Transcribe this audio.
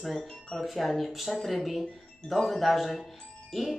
Kolokwialnie przetrybi do wydarzeń i